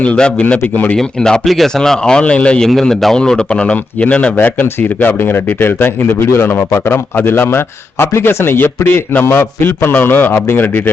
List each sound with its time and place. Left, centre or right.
0.0 s speech: centre
0.9 s speech: centre
4.4 s a man's voice: left